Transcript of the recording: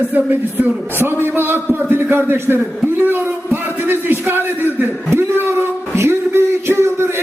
Seslenmek istiyorum. Samimi AK Partili kardeşlerim. Biliyorum partiniz işgal edildi. Biliyorum 22 yıldır.